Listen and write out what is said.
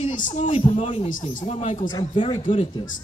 Slowly promoting these things. Lorne Michaels, I'm very good at this.